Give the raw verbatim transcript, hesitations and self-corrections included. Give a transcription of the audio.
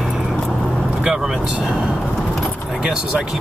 The government. I guess as I keep